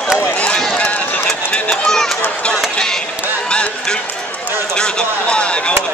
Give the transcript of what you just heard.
Boyd's pass is intended for number 13, Matt Newton. There's a flag on the